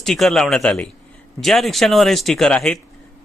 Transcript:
Sticker लावण्यात आले. ज्या रिक्षांवर हे स्टिकर आहेत.